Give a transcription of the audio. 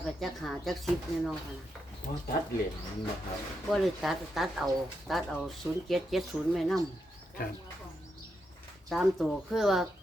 ไปจักหาจักสิบแน่นอนค่ะนะ บ่ตัดเหรียญมันบ่ครับ บ่ได้ตัดตัดเอา ตัดเอา0770แม่นำ ครับ สามตัวคือว่า